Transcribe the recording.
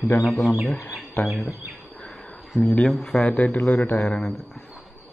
ഇതാണ് അപ്പോൾ നമ്മുടെ tyre. Medium fat ആയിട്ടുള്ള ഒരു ടയറാണിത്.